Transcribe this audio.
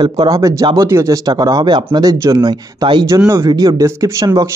Help করা হবে, যাবতীয় চেষ্টা করা হবে আপনাদের জন্যই। তাই জন্য video description box.